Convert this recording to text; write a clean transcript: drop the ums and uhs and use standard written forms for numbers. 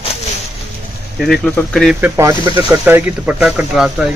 ये देख लो सर, करीब पे 5 मीटर कट आएगी, दुपट्टा कंट्रास्ट आएगा।